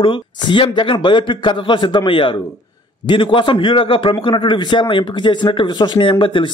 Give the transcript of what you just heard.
ఇప్పుడు CM Jagan biopic కథతో సిద్ధమయ్యారు. దీనికోసం హీరోగా ప్రముఖ నటుడు విశాలను ఎంపిక చేసినట్లు విశ్వసనీయంగా తెలిసింది.